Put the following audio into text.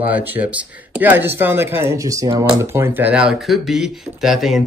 Lot of chips. Yeah, I just found that kind of interesting. I wanted to point that out. It could be that they